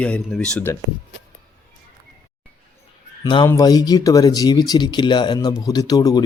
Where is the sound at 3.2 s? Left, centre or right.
Centre.